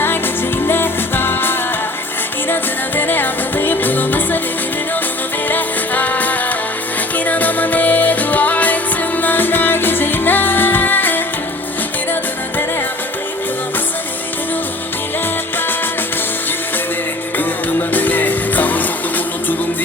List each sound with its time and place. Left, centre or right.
0.7 s music: left
5.5 s music: left
17.3 s music: left